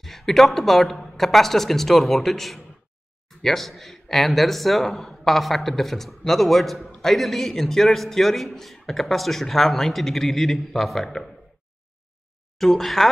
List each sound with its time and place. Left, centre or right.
0.0 s a man's voice: centre
12.5 s a man's voice: centre